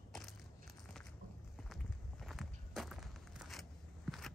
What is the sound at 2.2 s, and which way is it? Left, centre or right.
Walk, centre.